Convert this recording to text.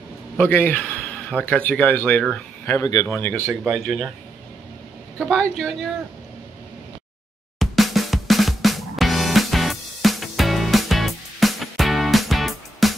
Okay, I'll catch you guys later. Have a good one. You can say goodbye, Junior. Goodbye, Junior.